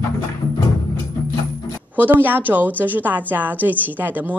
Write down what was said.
活动压轴则是大家最期待的摸。